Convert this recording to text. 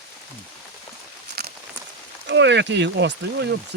Ой, який острий, ой,